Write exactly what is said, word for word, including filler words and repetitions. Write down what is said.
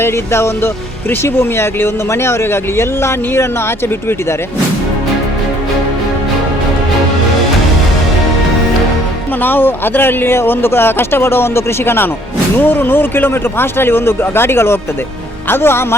ಇದ್ದ ಒಂದು ಕೃಷಿ ಭೂಮಿಯಾಗಲಿ, ಒಂದು ಮನೆಯವರಿಗಾಗಲಿ ಎಲ್ಲ ನೀರನ್ನು ಆಚೆ ಬಿಟ್ಟು ಬಿಟ್ಟಿದ್ದಾರೆ. ನಾವು ಅದರಲ್ಲಿ ಒಂದು ಕ- ಕಷ್ಟಪಡುವ ಒಂದು ಕೃಷಿಕ ನಾನು. ನೂರು ನೂರು ಕಿಲೋಮೀಟ್ರ್ ಫಾಸ್ಟಲ್ಲಿ ಒಂದು ಗ- ಗಾಡಿಗಳು ಹೋಗ್ತದೆ. ಅದು ಆ.